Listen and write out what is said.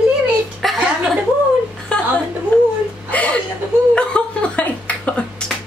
Believe it. I am in the moon. I'm in the moon. I'm walking on the moon. Oh my god.